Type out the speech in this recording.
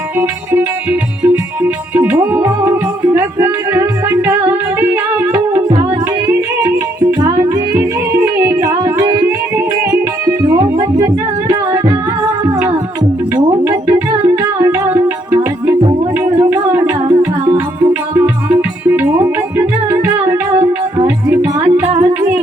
હો ગગન મંડળ આખું ગાજે રે, ગાજે રે, ગાજે રે, નોબત નગાડા, નોબત નગાડા, આજ મોરવાડા ગામમાં નોબત નગાડા, આજ માતાજી.